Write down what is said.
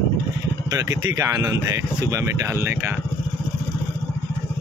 प्रकृति का आनंद है सुबह में टहलने का।